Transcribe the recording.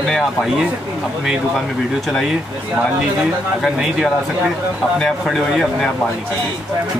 अपने आप आइए, अपनी दुकान में वीडियो चलाइए, माल लीजिए। अगर नहीं दिया सकते अपने आप खड़े होइए, अपने आप माल निकालिए।